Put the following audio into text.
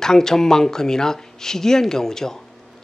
당첨만큼이나 희귀한 경우죠.